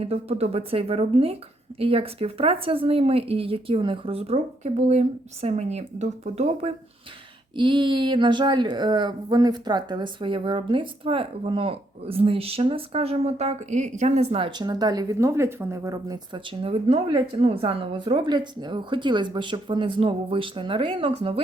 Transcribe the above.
До вподоби цей виробник, і як співпраця з ними, і які у них розробки були, все мені до вподоби. І, на жаль, вони втратили своє виробництво, воно знищене, скажімо так. І я не знаю, чи надалі відновлять вони виробництво, чи не відновлять, ну, заново зроблять. Хотілося б, щоб вони знову вийшли на ринок з новими.